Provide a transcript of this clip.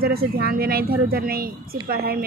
तरह से ध्यान देना, इधर उधर नहीं, सिर्फ पढ़ाई में।